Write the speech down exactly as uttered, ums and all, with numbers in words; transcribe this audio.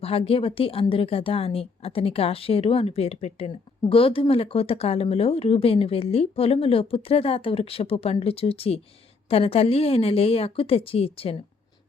భాగ్యవతి అందురు గదా అని అతనికి ఆషేరు అని పేరు పెట్టెను. గోధుమల కోత కాలములో రూబేను వెళ్ళి పొలములో పుత్రదాత వృక్షపు పండ్లు చూచి తన తల్లి అయిన లేయాకు తెచ్చి ఇచ్చెను.